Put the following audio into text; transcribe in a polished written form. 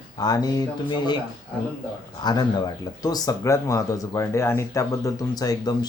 आणि तुम्ही एक आनंद वाटला. आनंद वाटला, तो सगळ्यात महत्त्वाचा पॉईंट आहे आणि त्याबद्दल तुमचा एकदम.